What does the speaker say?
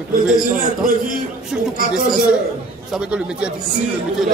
Le déjeuner est prévu surtout pour déstresser. Vous savez que le métier est difficile, le métier.